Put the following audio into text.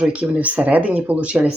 Які вони всередині получилися.